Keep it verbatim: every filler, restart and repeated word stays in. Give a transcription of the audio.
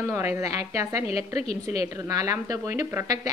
എന്ന് പറയുന്നത് act as an electric insulator. നാലാമത്തെ പോയിന്റ്, പ്രൊട്ടക്ട്.